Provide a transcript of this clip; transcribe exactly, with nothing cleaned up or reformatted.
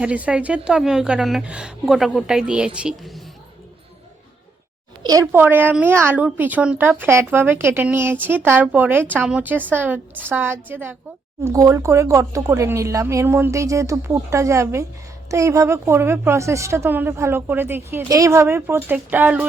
মাঝারি সাইজের, তো আমি ওই কারণে গোটা গোটাই দিয়েছি। এরপরে আমি আলুর পিছনটা ফ্ল্যাটভাবে কেটে নিয়েছি। তারপরে চামচের সাহায্যে দেখো গোল করে গর্ত করে নিলাম। এর মধ্যেই যেহেতু পুরটা যাবে, তো এইভাবে করবে। প্রসেসটা তোমাদের ভালো করে দেখিয়ে। এইভাবে প্রত্যেকটা আলু।